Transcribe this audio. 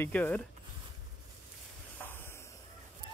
Good.